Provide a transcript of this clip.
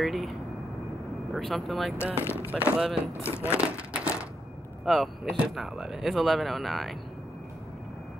Or something like that. It's like 11:20. Oh, it's just not 11. It's 11:09.